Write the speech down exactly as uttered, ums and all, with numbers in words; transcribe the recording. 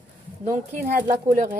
Donc كاين هاد la couleur.